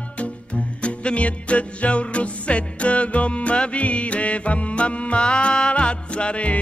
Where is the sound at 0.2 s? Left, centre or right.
Left.